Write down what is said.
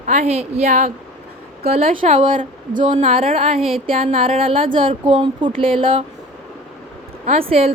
आहे. या कलशावर जो नारळ आहे त्या नारळाला जर कोंब फुटलेलं असेल.